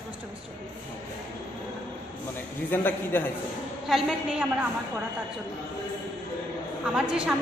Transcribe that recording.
Post office. মানে রিজনটা কি দেখাইছে? হেলমেট নেই আমার পরা, তার জন্য। আমার যে সামনে।